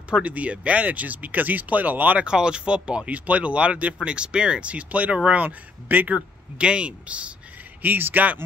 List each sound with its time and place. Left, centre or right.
0.2 s speech: right
2.2 s speech: centre; by 6.1 s right
6.1 s speech: centre
7.8 s speech: right